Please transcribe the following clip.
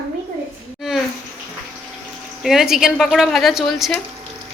এখানে চিকেন পাকোড়া ভাজা চলছে।